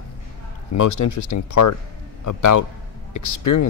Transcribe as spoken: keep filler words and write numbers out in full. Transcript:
The most interesting part about experiencing